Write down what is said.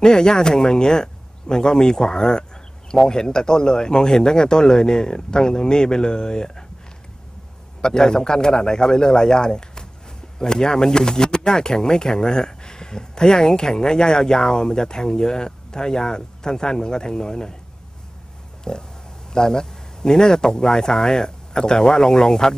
เนี่ยหญ้าแทงมาอย่างเงี้ย มันก็มีขวา มองเห็นแต่ต้นเลย มองเห็นตั้งแต่ต้นเลยเนี่ย ตั้งตรงนี้ไปเลยอะ ปัจจัยสำคัญขนาดไหนครับในเรื่องรายหญ้าเนี่ย ลายหญ้ามันอยู่ที่หญ้าแข็งไม่แข็งนะฮะ ถ้าหญ้าแข็งๆนะหญ้ายาวๆมันจะแทงเยอะถ้าหญ้าสั้นๆมันก็แทงน้อยหน่อย ได้ไหม นี่น่าจะตกลายซ้ายอ่ะแต่ว่าลองพัด